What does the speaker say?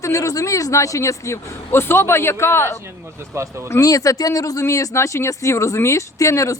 Ти не розумієш значення слів. Особа, яка. Речення не можете скласти одне. Ні, це ти не розумієш значення слів, розумієш? Ти не розумієш.